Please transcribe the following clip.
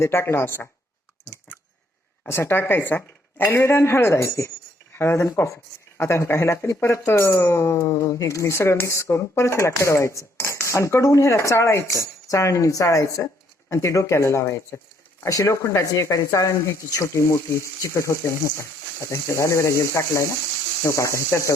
टाकला असा असा टाकायचा. ॲलोवेरा आणि हळद आहे ते, हळद आणि कॉफी. आता हो का, ह्याला तरी परत हे मी सगळं मिक्स करून परत ह्याला कडवायचं आणि कडवून ह्याला चाळायचं, चाळणीने चाळायचं आणि ते डोक्याला लावायचं. अशी लोखंडाची एखादी चाळण घ्यायची, छोटी मोठी, चिकट होते म्हणून का. आता ह्याच्यात aloe vera gel टाकलाय ना, हो का, आता ह्याच्यात.